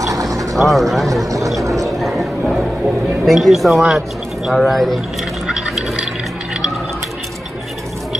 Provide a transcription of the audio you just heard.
All right. Thank you so much. Alrighty.